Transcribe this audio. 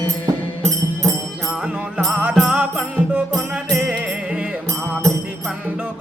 ఓ జ్ఞానులారా పండుకొనరే మామిడి పండు.